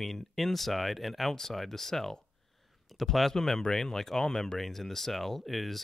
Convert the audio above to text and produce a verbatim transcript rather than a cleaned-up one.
Inside and outside the cell. The plasma membrane, like all membranes in the cell, is